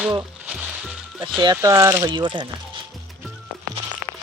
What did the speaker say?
তা সে তো আর হয়ে ওঠে না।